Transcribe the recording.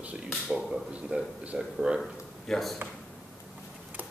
That you spoke of, is that correct? Yes.